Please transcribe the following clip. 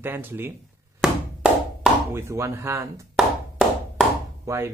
Intensely with one hand, while